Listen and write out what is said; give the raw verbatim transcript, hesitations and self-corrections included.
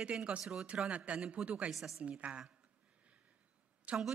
된 것으로 드러났다는 보도가 있었습니다. 정부